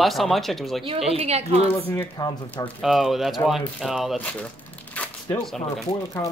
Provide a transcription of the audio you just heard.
Last time I checked, it was like 8. You were looking at Khans. You were looking at Khans of Tarkir. Oh, that's why? Oh, that's true. Still, for a foil common.